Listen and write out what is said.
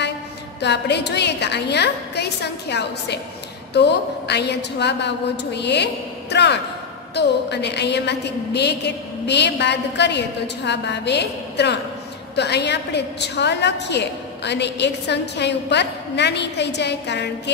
તો આપણે જોઈએ કે અહીંયા કઈ સંખ્યા આવશે. તો અહીંયા જવાબ આવવો જોઈએ 3. તો અને અહીંયામાંથી 2 કે 2 બાદ કરીએ તો જવાબ આવે 3. તો અહીંયા આપણે 6 લખીએ અને એક સંખ્યા ઉપર નાની થઈ જાય, કારણ કે